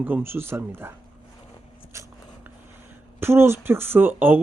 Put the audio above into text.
연금술사입니다. 프로스펙스.